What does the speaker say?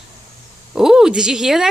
Ooh, did you hear that,